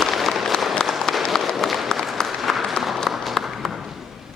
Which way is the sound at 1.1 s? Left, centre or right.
Left.